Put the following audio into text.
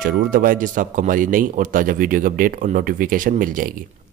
जरूर दबाएं, जिससे आपको हमारी नई और ताज़ा वीडियो की अपडेट और नोटिफिकेशन मिल जाएगी।